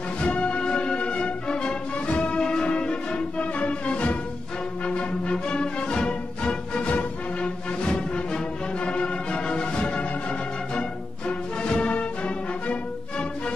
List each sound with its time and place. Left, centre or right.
0.2 s music: left